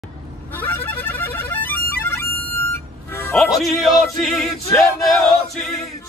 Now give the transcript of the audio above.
Oči, oči, čierne oči.